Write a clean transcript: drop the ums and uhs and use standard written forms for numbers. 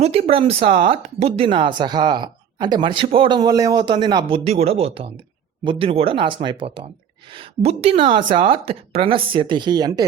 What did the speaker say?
స్మృతి భ్రంశాత్ బుద్ధినాశ అంటే మర్చిపోవడం వల్ల ఏమవుతుంది, నా బుద్ధి కూడా పోతుంది, బుద్ధిని కూడా నాశనం అయిపోతుంది. బుద్ధినాశాత్ ప్రణశ్యతి అంటే